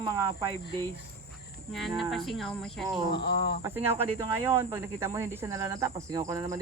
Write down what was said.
Mga 5 days. Nga napasingaw mo siya. Oo. Oo. Pasingaw ka dito ngayon. Pag nakita mo hindi siya nalalanta, pasingaw ka na naman.